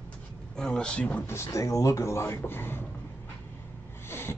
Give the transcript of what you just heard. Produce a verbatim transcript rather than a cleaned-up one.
And let's see what this thing looking like.